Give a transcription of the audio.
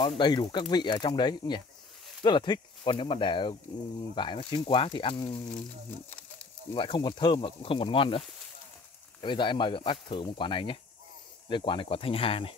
Nó đầy đủ các vị ở trong đấy nhỉ, rất là thích. Còn nếu mà để vải nó chín quá thì ăn lại không còn thơm và cũng không còn ngon nữa. Bây giờ em mời các bác thử một quả này nhé. Đây quả này quả thanh hà này.